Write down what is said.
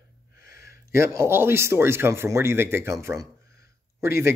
Yep, all these stories come from, where do you think they come from? Where do you think